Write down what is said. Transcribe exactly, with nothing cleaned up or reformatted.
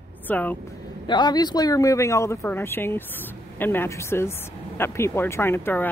So they're obviously removing all the furnishings and mattresses that people are trying to throw out.